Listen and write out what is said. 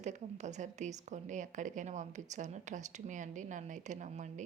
అయితే కంపల్సరీ తీసుకోండి, ఎక్కడికైనా పంపించాను. ట్రస్ట్ మీ అండి, నన్ను అయితే నమ్మండి.